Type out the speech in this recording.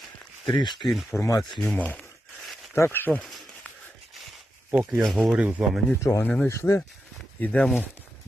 Трішки інформацію мав. Так що, поки я говорив з вами, нічого не знайшли. Йдемо.